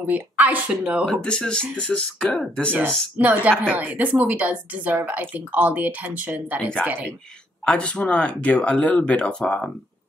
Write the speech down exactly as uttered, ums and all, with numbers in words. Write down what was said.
I should know. But this is this is good. This yeah. is no, definitely. Epic. This movie does deserve, I think, all the attention that exactly. it's getting. I just wanna give a little bit of um.